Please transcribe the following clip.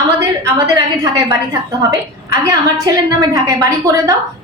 আমাদের আগে ঢাকায় বাড়ি থাকতে হবে, আগে আমার ছেলের নামে ঢাকায় বাড়ি করে দাও।